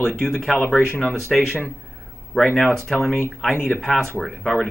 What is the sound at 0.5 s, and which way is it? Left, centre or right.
Speech, left.